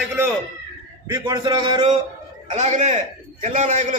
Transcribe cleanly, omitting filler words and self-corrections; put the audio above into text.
నాయకులు బి కోటేశ్వరరావు గారు, అలాగనే జిల్లా నాయకులు.